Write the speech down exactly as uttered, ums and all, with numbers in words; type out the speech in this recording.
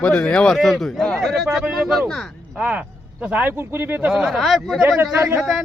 पद्धतीने व्यवहार चालतोय. हा, तसं ऐकून कुणी बी तसं नसतं. ऐकून पण.